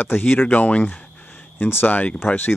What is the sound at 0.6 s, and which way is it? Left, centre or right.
Speech, left.